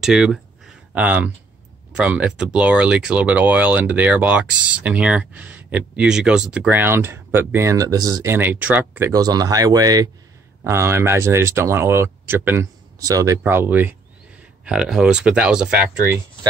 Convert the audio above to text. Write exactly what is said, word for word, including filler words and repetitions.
Tube. Um, from if the blower leaks a little bit of oil into the airbox in here, it usually goes to the ground, but being that this is in a truck that goes on the highway, um, I imagine they just don't want oil dripping, so they probably had it hosed. But that was a factory.